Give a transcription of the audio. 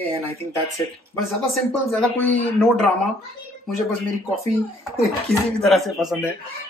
And I think that's it. बस ज़्यादा simple, ज़्यादा कोई नो ड्रामा। मुझे बस मेरी कॉफ़ी किसी भी तरह से पसंद है।